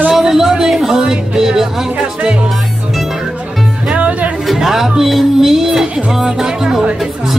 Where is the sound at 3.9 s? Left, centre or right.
Right.